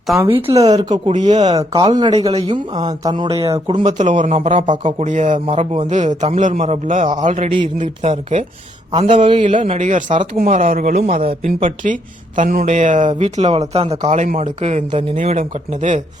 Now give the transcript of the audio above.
தான் வீட்டில் இருக்கக்கூடிய கால்நடைகளையும் தன்னுடைய குடும்பத்தில் ஒரு நபராக பார்க்கக்கூடிய மரபு வந்து தமிழர் மரபில் ஆல்ரெடி இருந்துக்கிட்டு தான் இருக்குது. அந்த வகையில் நடிகர் சரத்குமார் அவர்களும் அதை பின்பற்றி தன்னுடைய வீட்டில் வளர்த்த அந்த காளை மாடுக்கு இந்த நினைவிடம் கட்டினது.